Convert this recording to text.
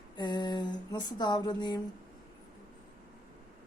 Nasıl davranayım?